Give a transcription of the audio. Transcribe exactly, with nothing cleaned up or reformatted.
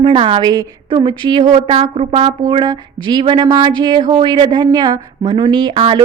म्हणावे. तुमची होता कृपा पूर्ण, जीवन माझे होईल धन्य, म्हणून आलो.